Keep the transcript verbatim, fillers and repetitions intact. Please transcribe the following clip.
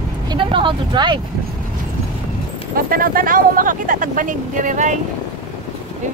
You don't know how to drive. Pag tanaw-tanaw mo makakita tagbanig diri ray.